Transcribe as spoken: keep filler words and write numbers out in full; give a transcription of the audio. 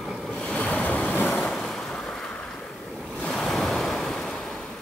(no speech)